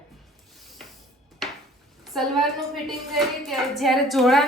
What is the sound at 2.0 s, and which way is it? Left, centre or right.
A woman's voice, centre.